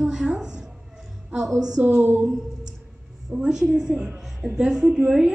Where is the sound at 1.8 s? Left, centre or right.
Right.